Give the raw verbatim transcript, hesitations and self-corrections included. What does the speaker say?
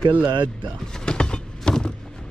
كله عدة.